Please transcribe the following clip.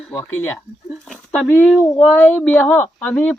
વકીલ્યા. તમે ઓય બેહો, અમે.